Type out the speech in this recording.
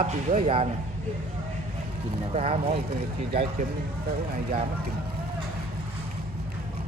อีกเลยยาเนี่ย กินแล้ว ไปหาหมออีกคนก็ฉีดยาเข็มนึงก็ให้ยามากิน